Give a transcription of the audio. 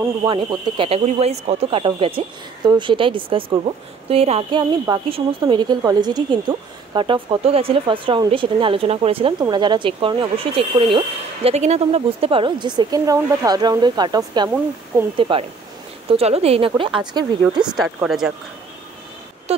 ওয়ানে প্রত্যেক category wise কত কাট অফ গেছে, তো সেটাই ডিসকাস করব। তো এর আগে আমি বাকি সমস্ত মেডিকেল কলেজেরই কিন্তু কাট অফ কত গেছিলো ফার্স্ট রাউন্ডে সেটা নিয়ে আলোচনা করেছিলাম। তোমরা যারা চেক করোনি অবশ্যই চেক করে নিও, যাতে কিনা তোমরা বুঝতে পারো যে সেকেন্ড রাউন্ড বা থার্ড রাউন্ডের কাট অফ কেমন কমতে পারে। তো চলো দেরি না করে আজকের ভিডিওটি স্টার্ট করা যাক। তো।